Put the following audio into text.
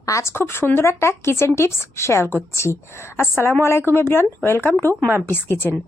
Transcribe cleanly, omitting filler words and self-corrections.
আজ খুব সুন্দর একটা kitchen tips share করছি। আসসালামু আলাইকুম everyone, welcome to Mampi's kitchen.